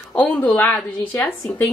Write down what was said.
Ondulado, gente, é assim, tem